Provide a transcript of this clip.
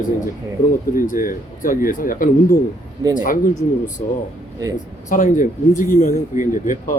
그래서 이제 그런 것들을 이제 억제하기 위해서 약간 운동 네네. 자극을 줌으로써 네. 사람이 이제 움직이면은 그게 이제 뇌파.